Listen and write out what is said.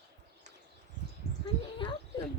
Anne ne yapıyor?